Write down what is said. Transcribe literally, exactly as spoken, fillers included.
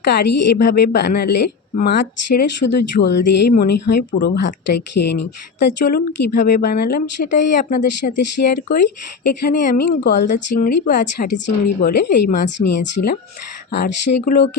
কারি এভাবে বানালে মাছ ছেড়ে শুধু ঝোল দিয়েই মনে হয় পুরো ভাতটাই খেয়ে নিই। তা চলুন কিভাবে বানালাম সেটাই আপনাদের সাথে শেয়ার করি। এখানে আমি গলদা চিংড়ি বা ছাটি চিংড়ি বলে এই মাছ নিয়েছিলাম, আর সেগুলোকে।